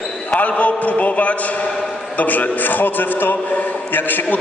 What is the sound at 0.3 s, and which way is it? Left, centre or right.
A man's voice, left.